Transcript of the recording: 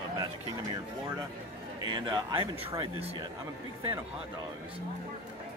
Of Magic Kingdom here in Florida. And I haven't tried this yet. I'm a big fan of hot dogs.